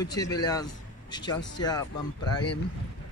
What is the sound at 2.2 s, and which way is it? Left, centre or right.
Speech, left.